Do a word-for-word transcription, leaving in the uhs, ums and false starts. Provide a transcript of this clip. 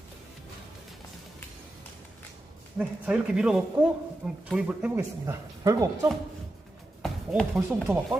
네, 자, 이렇게 밀어넣고 조립을 해보겠습니다. 별거 없죠? 오, 벌써부터 막 빵.